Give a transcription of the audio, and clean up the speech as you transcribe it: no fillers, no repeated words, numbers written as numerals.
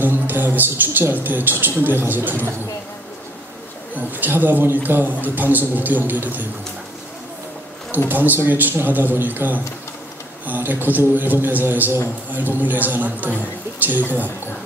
대학에서 축제할 때 초청돼 가서 부르고 그렇게 하다 보니까 이제 방송국도 연결이 되고 또 방송에 출연하다 보니까 레코드 앨범 회사에서 앨범을 내자는 또 제의가 왔고.